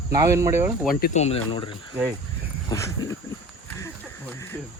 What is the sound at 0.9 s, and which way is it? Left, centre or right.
Speech, left.